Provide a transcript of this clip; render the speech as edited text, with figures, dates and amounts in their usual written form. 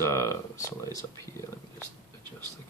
Soleil's up here. Let me just adjust the